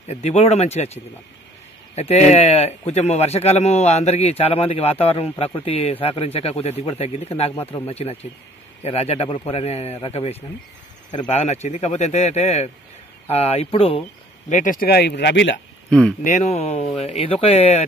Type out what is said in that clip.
దిగుబడి కూడా మంచిగా వచ్చింది మాకు. అయితే కొంచెం వర్షాకాలము అందరికీ చాలా మందికి వాతావరణం ప్రకృతి సహకరించాక కొంచెం దిగుబడి తగ్గింది. కానీ నాకు మాత్రం మంచిగా నచ్చింది. రాజా 44 అనే రకం వేసినాను, కానీ బాగా నచ్చింది. కాకపోతే ఏంటంటే ఇప్పుడు లేటెస్ట్గా ఇప్పుడు రబీలా నేను ఇదొక.